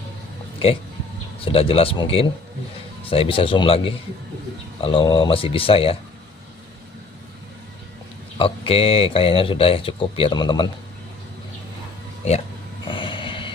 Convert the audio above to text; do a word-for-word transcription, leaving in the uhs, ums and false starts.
Oke, sudah jelas mungkin. Saya bisa zoom lagi kalau masih bisa ya. Oke, kayaknya sudah ya, cukup ya teman-teman. Ya.